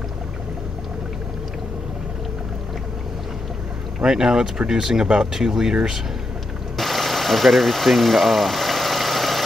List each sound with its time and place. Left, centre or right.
4.0 s speech: centre
6.8 s engine: centre